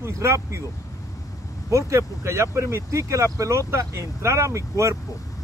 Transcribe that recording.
Y rápido. ¿Por qué? Porque ya permití que la pelota entrara a mi cuerpo.